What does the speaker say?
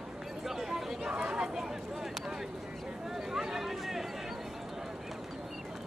I think we should take time during that.